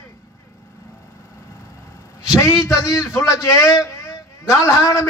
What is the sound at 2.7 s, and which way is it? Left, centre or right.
A man's voice, left.